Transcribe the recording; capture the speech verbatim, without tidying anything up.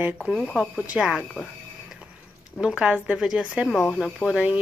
Com um copo de água. No caso, deveria ser morna, porém.